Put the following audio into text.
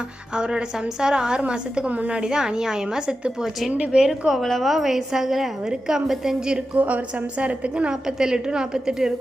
அவரோட சம்சாரம் 6 மாசத்துக்கு முன்னாடி தான் அநியாயமாக செத்து போச்சு. ரெண்டு பேருக்கும் அவ்வளவா வயசாகலை. அவருக்கு 55 இருக்கும், அவர் சம்சாரத்துக்கு 47 to 48 இருக்கும்.